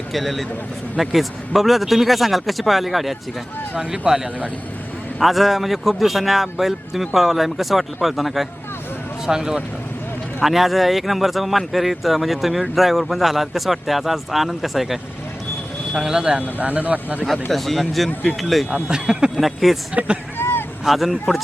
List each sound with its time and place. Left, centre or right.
0.1 s speech: centre
3.8 s speech: centre
5.2 s speech: centre
9.2 s speech: centre
10.4 s speech: centre
16.6 s speech: right
17.2 s speech: centre
18.9 s speech: centre
19.4 s speech: centre
19.9 s speech: right
20.4 s a sound: left
20.8 s speech: centre